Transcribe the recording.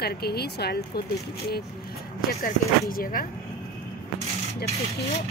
करके ही सॉइल को देखिए, चेक करके ही दीजिएगा जब सूखी हो।